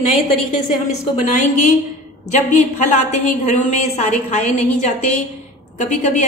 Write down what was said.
नए तरीके से हम इसको बनाएंगे। जब भी फल आते हैं घरों में, सारे खाए नहीं जाते, कभी कभी।